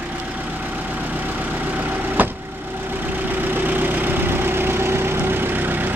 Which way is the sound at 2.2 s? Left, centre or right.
Right.